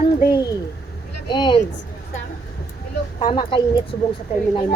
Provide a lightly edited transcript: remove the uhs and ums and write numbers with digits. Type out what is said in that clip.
Sunday. And tama kainit subong sa terminal.